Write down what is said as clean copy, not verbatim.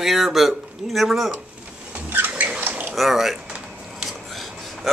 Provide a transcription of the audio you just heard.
Here, but you never know. All right.